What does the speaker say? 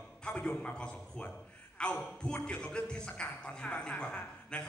ภาพยนตร์มาพอสมควร เอาพูดเกี่ยวกับเรื่องเทศกาลตอนนี้บ้างดีกว่านะครับ